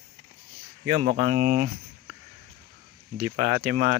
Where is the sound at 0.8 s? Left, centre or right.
Right.